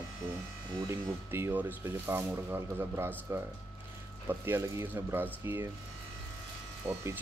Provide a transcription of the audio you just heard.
आपको वुडिंग गुप्ती और इस पे जो काम हो रखा है हल्का सा ब्रास का है, पत्तियाँ लगी है इसमें ब्रास की है और पीछे।